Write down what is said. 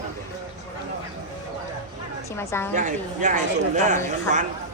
ทีมอาจารย์ดนตรี อย่าให้ นะคะ สมเด้อ ฤดูกาลนี้ค่ะ ให้มันหวาน